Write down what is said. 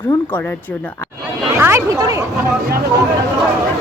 গ্রহণ করার জন্য। আয় ভিতরে।